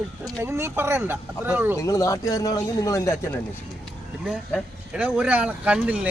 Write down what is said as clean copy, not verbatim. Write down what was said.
ഇഷ്ടമില്ലെങ്കിൽ നീ പറയണ്ട, അത്രേ ഉള്ളൂ. നിങ്ങൾ നാട്ടുകാരനാണെങ്കിൽ നിങ്ങൾ എന്റെ അച്ഛനെ അന്വേഷിക്കും. പിന്നെ എടാ, ഒരാളെ കണ്ടില്ല.